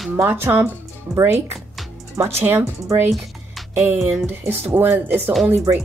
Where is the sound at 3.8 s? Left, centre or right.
Right.